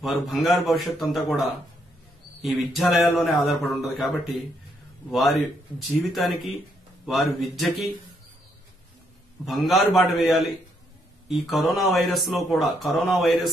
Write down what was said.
వారు బంగారు భవిష్యత్తు అంతా కూడా ఈ విద్యాలయాల్లోనే ఆధారపడి ఉంటుంది. కాబట్టి వారి జీవితానికి, వారి విద్యకి బంగారు బాట వేయాలి. ఈ కరోనా వైరస్ లో కూడా, కరోనా వైరస్.